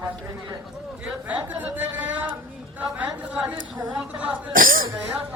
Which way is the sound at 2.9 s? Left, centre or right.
Right.